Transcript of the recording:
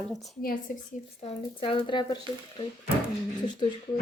Ні, це всі ставляться, але треба перше відкрити цю штучку.